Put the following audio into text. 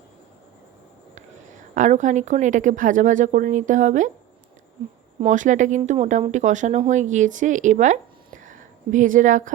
আরও খানিকক্ষণ এটাকে ভাজা ভাজা করে নিতে হবে। মশলাটা কিন্তু মোটামুটি কষানো হয়ে গিয়েছে। এবার ভেজে রাখা।